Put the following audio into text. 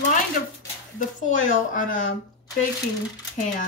Line the foil on a baking pan.